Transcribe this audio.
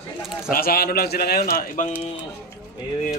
Nasa ano lang sila ngayon, ibang.